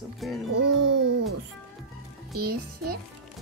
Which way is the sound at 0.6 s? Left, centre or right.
Right.